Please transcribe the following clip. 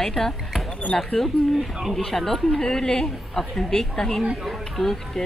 Weiter nach Hürben in die Charlottenhöhle, auf dem Weg dahin durch